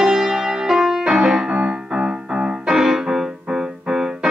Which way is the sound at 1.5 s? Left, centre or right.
Right.